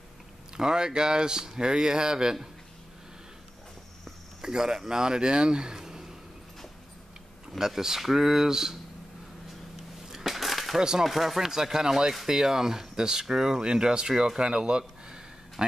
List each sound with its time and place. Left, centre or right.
0.6 s speech: right
4.4 s speech: right
7.5 s speech: centre
10.0 s crushing: centre
10.3 s a sound: centre
10.8 s speech: right
11.1 s speech: centre
11.4 s speech: centre
13.6 s speech: right